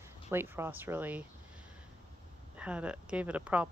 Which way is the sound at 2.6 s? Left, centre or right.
Centre.